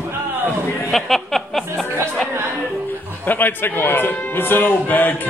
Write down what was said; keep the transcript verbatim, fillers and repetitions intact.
That might take a while. It's, a, it's an old bag.